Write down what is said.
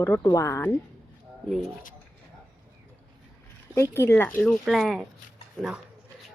รสหวาน นี่ ได้กินละลูกแรกเนาะ